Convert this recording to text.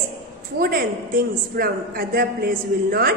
Food and things from other place will not.